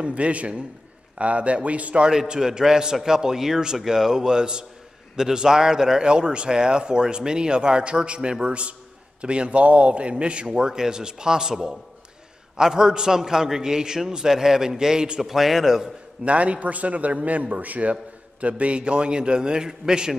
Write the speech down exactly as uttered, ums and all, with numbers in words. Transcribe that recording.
Vision uh, that we started to address a couple of years ago was the desire that our elders have for as many of our church members to be involved in mission work as is possible. I've heard some congregations that have engaged a plan of ninety percent of their membership to be going into mission.